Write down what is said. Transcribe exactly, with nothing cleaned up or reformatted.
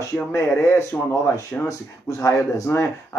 Merece uma nova chance, o Israel Adesanya.